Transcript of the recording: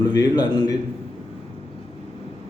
വീട്ടിലായിരുന്നെങ്കിൽ.